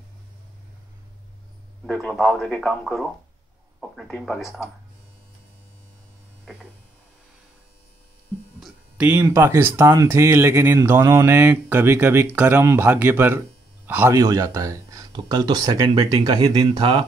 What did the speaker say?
देख लो, भाव देके काम करो, अपनी टीम पाकिस्तान है। टीम पाकिस्तान थी, लेकिन इन दोनों ने कभी कभी कर्म भाग्य पर हावी हो जाता है। तो कल तो सेकंड बैटिंग का ही दिन था।